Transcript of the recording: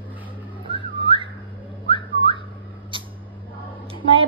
My.